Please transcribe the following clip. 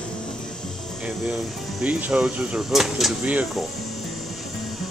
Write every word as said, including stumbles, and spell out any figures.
And then these hoses are hooked to the vehicle.